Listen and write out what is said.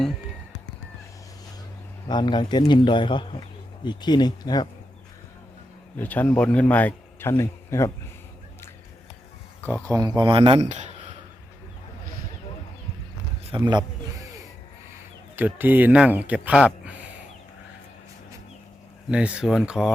ลานกางเต็นท์หิมดอยเขา อีกที่หนึ่งนะครับ อยู่ชั้นบนขึ้นมาอีกชั้นหนึ่งนะครับ ก็คงประมาณนั้น สำหรับ จุดที่นั่งเก็บภาพ ในส่วนขอ